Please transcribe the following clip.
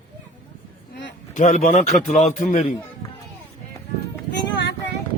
Gel bana katıl, altın vereyim. Benim arkadaşım.